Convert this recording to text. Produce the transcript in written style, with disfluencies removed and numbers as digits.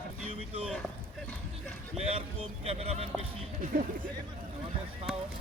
নিয়মিত প্লেয়ার কম, ক্যামেরাম্যান বেশি। আমাদের।